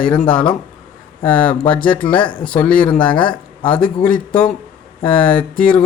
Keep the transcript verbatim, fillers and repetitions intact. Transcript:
இருந்தாலும் பட்ஜெட்டில் சொல்லியிருந்தாங்க. அது குறித்தும் தீர்வு.